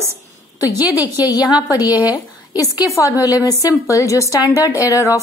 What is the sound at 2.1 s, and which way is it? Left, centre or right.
A woman's voice, left.